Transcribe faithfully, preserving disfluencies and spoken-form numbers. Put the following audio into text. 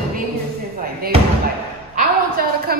Been here since like day one. Like, I want y'all to come.